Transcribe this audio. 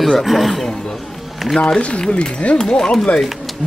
Nah, this is really him. Bro. I'm like,